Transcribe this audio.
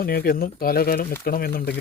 നിങ്ങൾക്ക് എന്നും കാലാകാലം നിൽക്കണം എന്നുണ്ടെങ്കിൽ.